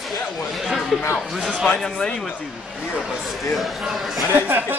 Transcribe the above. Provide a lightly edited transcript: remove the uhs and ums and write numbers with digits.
Who's this fine young lady with you? Yeah, but still.